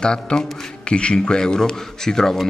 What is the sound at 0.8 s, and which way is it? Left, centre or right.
A man's voice, left.